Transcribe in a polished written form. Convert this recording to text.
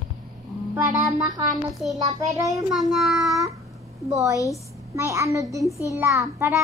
Para makano sila. Pero yung mga boys, may ano din sila. Para